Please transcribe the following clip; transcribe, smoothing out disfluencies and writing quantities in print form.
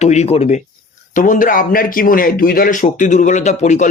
তৈরি করবে। তো বন্ধুরা, আপনার কি মনে হয় দুই দলের শক্তি দুর্বলতা পরিকল্পনা?